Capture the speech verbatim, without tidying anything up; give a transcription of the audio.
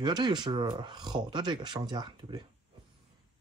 觉这个是好的这个商家，对不对？